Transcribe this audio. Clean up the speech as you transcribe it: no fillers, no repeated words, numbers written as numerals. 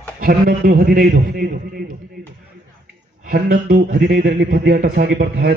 11-15, 11-15ರಲ್ಲಿ ಪಂದ್ಯಾಟ ಸಾಗಿ ಬರ್ತಾ ಇದೆ.